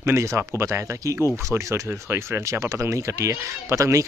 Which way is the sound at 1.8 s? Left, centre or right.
Right.